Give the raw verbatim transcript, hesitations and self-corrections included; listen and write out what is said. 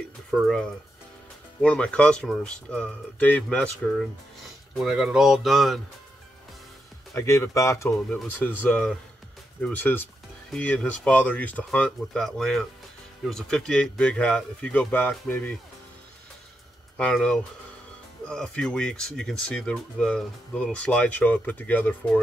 For uh, one of my customers, uh, Dave Metzger, and when I got it all done, I gave it back to him. It was his, uh, it was his, he and his father used to hunt with that lamp. It was a fifty-eight Big Hat. If you go back maybe, I don't know, a few weeks, you can see the, the, the little slideshow I put together for